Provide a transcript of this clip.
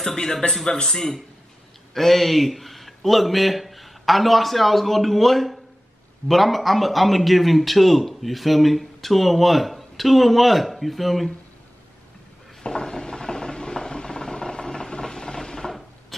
To be the best you've ever seen. Hey, look, man. I know I said I was gonna do one, but I'm gonna give him two. You feel me? 2 and 1. 2 and 1. You feel me?